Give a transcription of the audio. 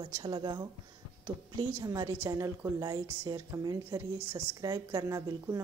अच्छा लगा हो तो प्लीज़ हमारे चैनल को like, share, comment करिए, सब्सक्राइब करना बिल्कुल ना।